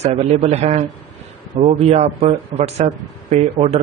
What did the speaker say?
Available हैं, वो भी आप व्हाट्सएप पे ऑर्डर।